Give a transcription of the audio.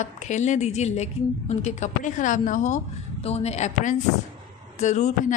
खेलने दीजिए, लेकिन उनके कपड़े ख़राब ना हो तो उन्हें एप्रन्स ज़रूर पहना।